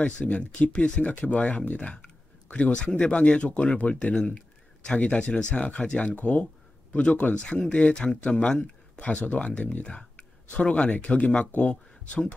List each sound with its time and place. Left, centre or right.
0.0 s speech: left